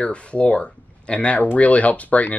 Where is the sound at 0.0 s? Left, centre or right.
Left.